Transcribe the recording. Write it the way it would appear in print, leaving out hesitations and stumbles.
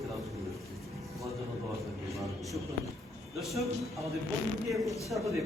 তেলাওয়াত শুনে যাচ্ছি। তোমার জন্য দোয়া থাকবে। শুক্রান। দর্শক, আমাদের বন্ধুকে উৎসাহ দেব।